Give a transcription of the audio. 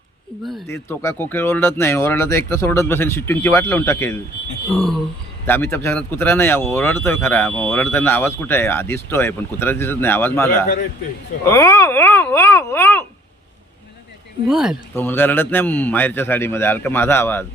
ते तो काय कोकिळ ओरडत नाही, ओरडला तर एक तास ओरडत बसेल, शूटिंगची वाट लावून टाकेल. तर अमिताभच्या घरात कुत्रा नाही, ओरडतोय खरा, पण ओरडताना आवाज कुठे आहे? दिसतोय पण कुत्रा दिसत नाही, आवाज माझा. तो मुलगा रडत नाही माहेरच्या साडीमध्ये, हलका माझा आवाज.